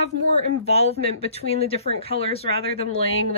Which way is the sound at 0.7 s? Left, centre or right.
Centre.